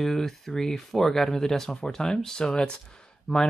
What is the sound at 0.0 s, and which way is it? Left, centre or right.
Speech, centre.